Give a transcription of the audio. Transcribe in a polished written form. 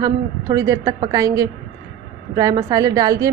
हम थोड़ी देर तक पकाएंगे। ड्राई मसाले डाल दिए।